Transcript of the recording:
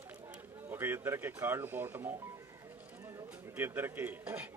ఒక ఇద్దరికి కాళ్ళు పోవటము, ఇంకిద్దరికి.